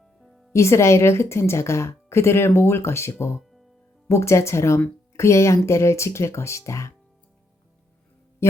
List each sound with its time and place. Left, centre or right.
0.2 s music: centre
0.5 s a woman's voice: left